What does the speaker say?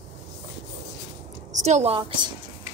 Still locked.